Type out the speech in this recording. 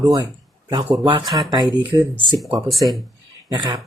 ด้วย ปรากฏว่าค่าไตดีขึ้น 10 กว่าเปอร์เซ็นต์นะครับ